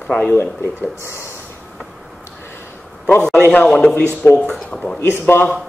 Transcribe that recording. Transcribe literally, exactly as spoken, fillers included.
Cryo and platelets. Professor Zaleha wonderfully spoke about I S B A.